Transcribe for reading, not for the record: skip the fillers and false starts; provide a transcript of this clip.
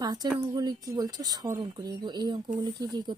পাঁচের অঙ্কগুলি কি বলছে? সরল করি। এই অঙ্কগুলি কি কি করতে?